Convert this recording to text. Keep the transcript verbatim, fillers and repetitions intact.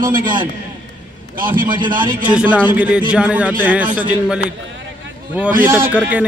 में गेंद काफी मजेदारी। जिस नाम के लिए जाने जाते हैं सचिन मलिक, वो अभी तक करके।